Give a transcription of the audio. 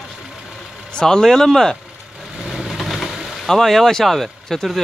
Sallayalım mı? Aman yavaş abi. Çatır.